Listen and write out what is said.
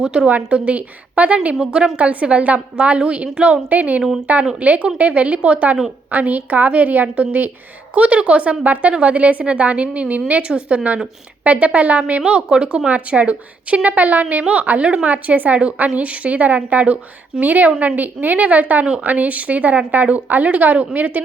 కూతురు అంటుంది. పదండి ముగ్గురం కలిసి వెళ్దాం, వాళ్ళు ఇంట్లో ఉంటే నేను ఉంటాను, లేకుంటే వెళ్ళిపోతాను అని కావేరి అంటుంది. కూతురు కోసం భర్తను వదిలేసిన దానిని నిన్నే చూస్తున్నాను. పెద్ద పెళ్ళామేమో కొడుకు మార్చాడు, చిన్న పెళ్ళాన్నేమో అల్లుడు మార్చేశాడు అని శ్రీధర్ అంటాడు. మీరే ఉండండి, నేనే వెళ్తాను అని శ్రీధర్ అంటాడు. అల్లుడు గారు మీరు తిన.